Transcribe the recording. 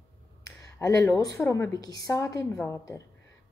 Hulle los vir hom 'n bietjie saad en water.